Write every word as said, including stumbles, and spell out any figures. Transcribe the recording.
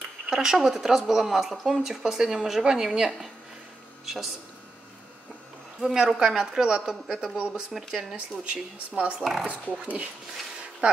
Хорошо в этот раз было масло. Помните, в последнем выживании мне сейчас двумя руками открыла, а то это был бы смертельный случай с маслом из кухни. Так.